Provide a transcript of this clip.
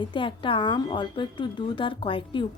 একটা আম, অল্প একটু দুধ আর কয়েকটি।